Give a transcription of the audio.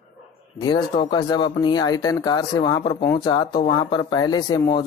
धीरज टोकस जब अपनी i10 car से वहां पर पहुंचा तो वहां पर पहले से मौजूद।